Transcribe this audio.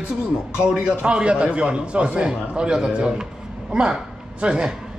潰すの香りが立つ。香りが立つように。そうですね。香りが立つように。まあそうですね。